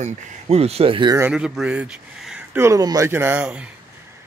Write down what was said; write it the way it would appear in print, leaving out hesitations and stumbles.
And we would sit here under the bridge, do a little making out.